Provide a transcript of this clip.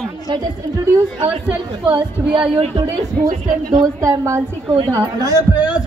Let us introduce ourselves first. We are your today's host and dost. I am Mansi Kodha. प्रयास.